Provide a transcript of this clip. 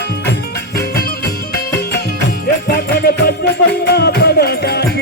એ પાખંડ પંચ બંદા પડતા.